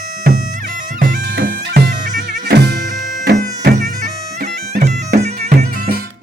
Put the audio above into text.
(no speech)